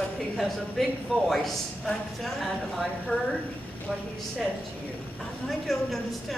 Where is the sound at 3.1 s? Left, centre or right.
Centre.